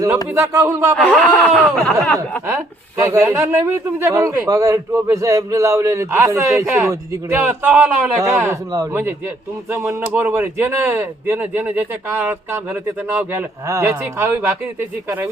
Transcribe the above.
लपिता काहून बाबा हो? हा? काय घेणार नाही मी तुमच्याकडून काही. पगार टोपे साहेबने लावलेले तिकडे असं आहे का? होती तिकडे. तेव्हा तवा लावला का? तेव्हापासून लावलेलं. म्हणजे तुमचं म्हणणं बरोबर आहे, जेनं जेनं जेनं ज्याच्या काळात काम झालं त्याचं नाव घ्यायला, ज्याची खावी भाकरी त्याची करावी.